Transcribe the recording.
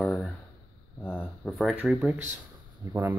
Are refractory bricks, what I'm